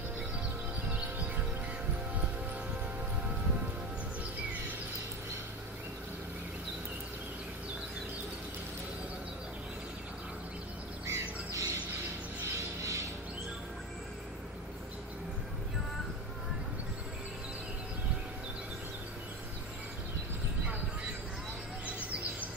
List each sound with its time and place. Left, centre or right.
11.1 s music: right